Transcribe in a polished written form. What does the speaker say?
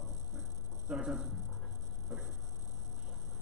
Right. Does that make sense? Okay.